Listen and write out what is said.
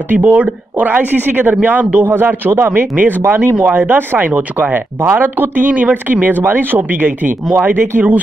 Board और ICC के दरमियान 2014 में मेजबानी मुआहिदा साइन हो चुका है। भारत को 3 इवेंट्स की मेजबानी सौंपी गई थी। मुआहिदे की रूह।